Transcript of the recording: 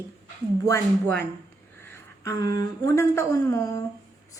Buwan-buwan. Ang unang taon mo,